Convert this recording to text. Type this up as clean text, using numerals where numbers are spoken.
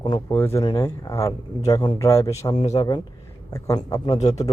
কোনো প্রয়োজনই নেই। আর যখন ড্রাইভের সামনে যাবেন, এখন আপনার যতটুকু।